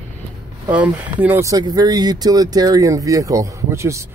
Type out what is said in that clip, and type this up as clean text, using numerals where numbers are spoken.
You know, it's like a very utilitarian vehicle, which is